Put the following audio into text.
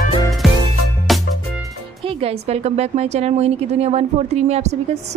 Hey guys, welcome back my channel Mohini की दुनिया 143 में आप सभी का।